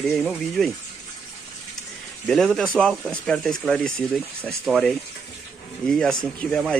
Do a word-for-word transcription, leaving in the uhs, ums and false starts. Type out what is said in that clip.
Aí no vídeo aí. Beleza, pessoal? Então espero ter esclarecido aí essa história aí. E assim que tiver mais.